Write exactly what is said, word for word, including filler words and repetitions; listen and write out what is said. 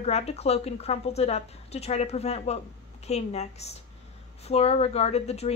Grabbed a cloak and crumpled it up to try to prevent what came next. Flora regarded the dream.